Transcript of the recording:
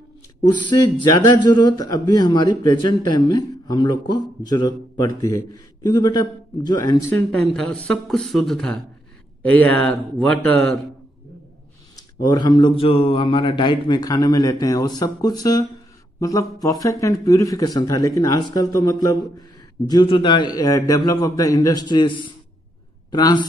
उससे ज्यादा जरूरत अभी हमारी प्रेजेंट टाइम में हम लोग को जरूरत पड़ती है। क्योंकि बेटा जो एंशिएंट टाइम था सब कुछ शुद्ध था, एयर, वाटर और हम लोग जो हमारा डाइट में खाने में लेते हैं वो सब कुछ मतलब perfect and purification था। लेकिन आजकल तो मतलब due to the develop of the industries,